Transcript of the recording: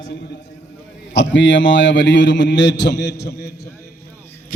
ആത്മീയമായ വലിയൊരു മുന്നേറ്റം.